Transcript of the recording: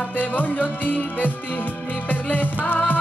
Voglio divertirmi per le.